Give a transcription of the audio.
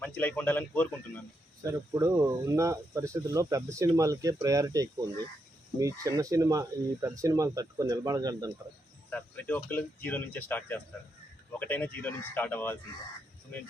మంచి లైఫ్ ఉండాలని కోరుకుంటున్నాను. సార్, ఇప్పుడు ఉన్న పరిస్థితుల్లో పెద్ద సినిమాలకే ప్రయారిటీ ఎక్కువ ఉంది. మీ చిన్న సినిమా ఈ పెద్ద సినిమాలు తట్టుకొని నిలబడగలదంటారు? సార్, ప్రతి ఒక్కరు జీరో నుంచే స్టార్ట్ చేస్తారు. ఒకటైనా జీరో నుంచి స్టార్ట్ అవ్వాల్సిందే. సో మేము.